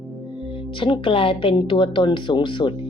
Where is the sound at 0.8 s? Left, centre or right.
Left.